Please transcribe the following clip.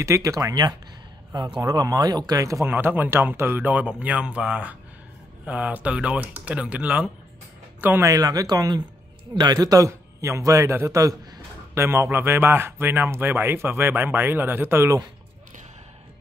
Tiết cho các bạn nha. Còn rất là mới. Ok, cái phần nội thất bên trong từ đôi bọc nhôm và từ đôi cái đường kính lớn. Con này là cái con đời thứ tư, dòng V đời thứ tư. Đời 1 là V3, V5, V7 và V77 là đời thứ tư luôn.